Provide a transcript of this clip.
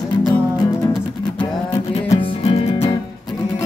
(no speech)